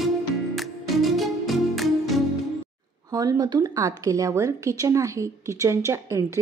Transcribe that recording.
हॉलमधून आत गेल्यावर किचन आहे. किचनच्या एंट्री.